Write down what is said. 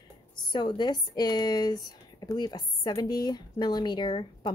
So this is, I believe, a 70 millimeter